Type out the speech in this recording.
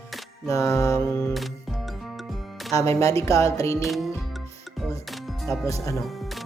Ng may medical training, tapos ano.